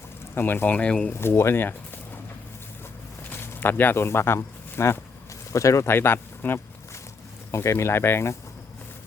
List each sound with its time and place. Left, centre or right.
0.3 s speech: left
0.8 s speech: left
1.1 s speech: left
3.3 s a sound: left
3.9 s speech: left
5.5 s speech: left
5.9 s speech: left
7.5 s speech: left